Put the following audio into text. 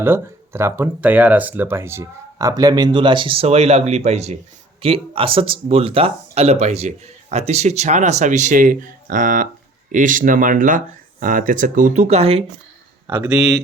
आलं तर आपण तयार असलं पाहिजे. आपल्या मेंदूला अशी सवय लागली पाहिजे की असंच बोलता आलं पाहिजे. अतिशय छान असा विषय यशनं मांडला, त्याचं कौतुक आहे अगदी.